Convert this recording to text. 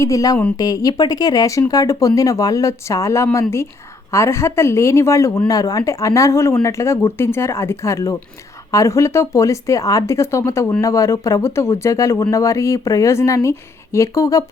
ఇదిలా ఉంటే ఇప్పటికే రేషన్ కార్డు పొందిన వాళ్ళలో చాలామంది అర్హత లేని వాళ్ళు ఉన్నారు. అంటే అనర్హులు ఉన్నట్లుగా గుర్తించారు అధికారులు. అర్హులతో పోలిస్తే ఆర్థిక స్తోమత ఉన్నవారు, ప్రభుత్వ ఉద్యోగాలు ఉన్నవారు ఈ ప్రయోజనాన్ని ఎక్కువగా.